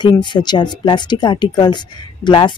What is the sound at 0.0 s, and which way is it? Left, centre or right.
Speech, centre.